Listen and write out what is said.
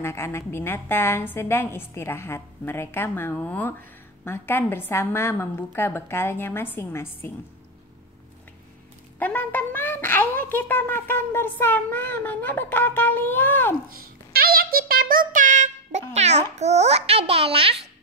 Anak-anak binatang sedang istirahat. Mereka mau makan bersama, membuka bekalnya masing-masing. Teman-teman, ayo kita makan bersama. Mana bekal kalian? Ayo kita buka. Bekalku adalah